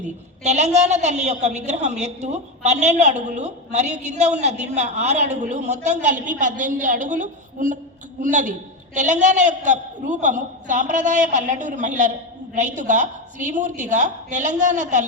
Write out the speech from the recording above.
తెలంగాణ తల్లి యొక్క విగ్రహం ఎత్తు 12 అడుగులు మరియు కింద ఉన్న దిమ్మ 6 అడుగులు, మొత్తం కలిపి 18 అడుగులు ఉన్నది. తెలంగాణ యొక్క రూపము సాంప్రదాయ పల్లెటూరు మహిళ రైతుగా, శ్రీమూర్తిగా తెలంగాణ తల్లి.